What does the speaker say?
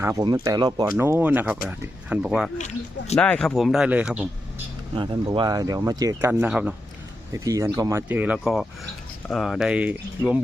หาผมตั้งแต่รอบก่อนโน้นนะครับท่านบอกว่า ได้ครับผมได้เลยครับผม ท่านบอกว่าเดี๋ยวมาเจอกันนะครับเนาะ พี่ท่านก็มาเจอแล้วก็ได้รวม